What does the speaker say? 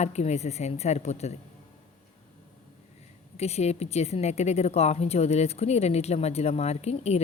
Marking వేసేసేయండి, సరిపోతుంది. Okay, shape ఇచ్చేసి నెక్ దగ్గర ఒక హాఫ్ ఇంచ్ వదిలేసుకుని ఈ రెండిట్ల మధ్యలో మార్కింగ్, ఈ